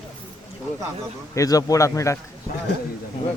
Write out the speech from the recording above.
हे तुझा पोट आतमध्ये टाक.